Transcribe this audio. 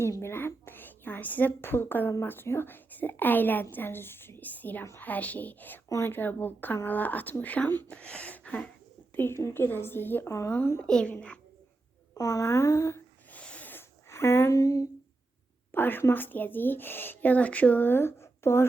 Bilmirəm. Yəni sizə pul qazanmaq üçün yox, sizə əyləncəniz üçün istəyirəm hər şeyi. Ona görə bu kanala atmışam. Hə, bir gün gedəcəyik onun evinə. Ona həm barışmaq istəyəcəyik, ya da ki, barış.